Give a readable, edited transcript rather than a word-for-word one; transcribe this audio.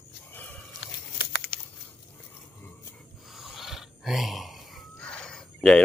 ใหญ่